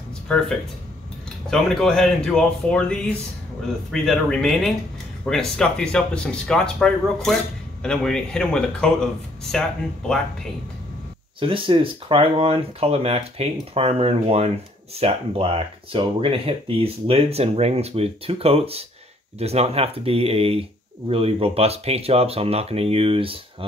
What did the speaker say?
It's perfect. So I'm gonna go ahead and do all four of these, or the three that are remaining. We're gonna scuff these up with some Scotch-Brite real quick, and then we're gonna hit them with a coat of satin black paint. So this is Krylon COLORmaxx Paint and Primer in One Satin Black. So we're gonna hit these lids and rings with two coats. It does not have to be a really robust paint job, so I'm not gonna use